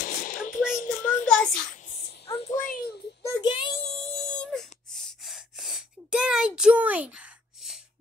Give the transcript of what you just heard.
I'm playing Among Us. I'm playing the game. Then I join.